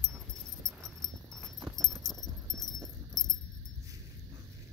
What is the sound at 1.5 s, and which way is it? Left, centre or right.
Keys jangling, centre.